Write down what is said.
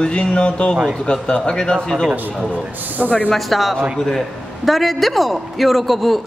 人の豆腐を使った揚げ出し豆腐など。わかりました。食で誰でも喜ぶ。